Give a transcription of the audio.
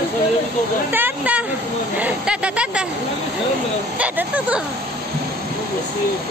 Tata. Tata, tata. Tata, tata.